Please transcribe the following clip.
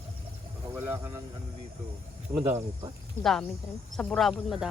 Baka wala ka ng ano dito. Madami pa. Ang dami din. Sa Burabod madami.